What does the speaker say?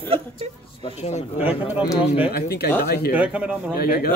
Did I come in on the wrong day? I think I die here. Did I come in on the wrong day?